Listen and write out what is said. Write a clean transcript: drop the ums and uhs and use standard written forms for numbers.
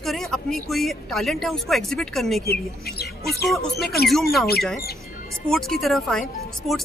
करें अपनी कोई टैलेंट है उसको एग्जिबिट करने के लिए, उसको उसमें कंज्यूम ना हो जाए, स्पोर्ट्स की तरफ आएँ, स्पोर्ट्स।